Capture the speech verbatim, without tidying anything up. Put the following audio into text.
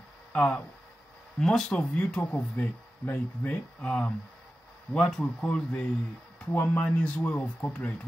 Uh, most of you talk of the like the um, what we call the poor man's way of copyright.